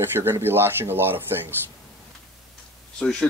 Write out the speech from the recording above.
If you're going to be lashing a lot of things. So you should